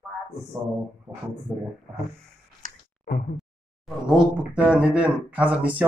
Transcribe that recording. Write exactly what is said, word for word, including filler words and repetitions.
Сол, рахмет сіздерге. Ноутбукта неден қазір не істей.